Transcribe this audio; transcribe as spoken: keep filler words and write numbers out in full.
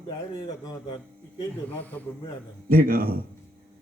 હારે ઘણા હતા એ કહેજો ના ખબર મેં. ઠીક, હા.